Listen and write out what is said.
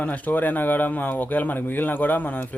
మన స్టోర్ అయినా కూడా ఒకవేళ మనకి మిగిలినా కూడా మనం.